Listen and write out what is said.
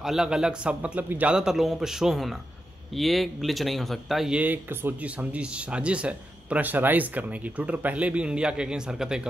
अलग अलग सब, मतलब कि ज़्यादातर लोगों पे शो होना, ये ग्लिच नहीं हो सकता। ये एक सोची समझी साजिश है प्रेशराइज करने की। ट्विटर पहले भी इंडिया के अगेंस्ट हरकतें कर।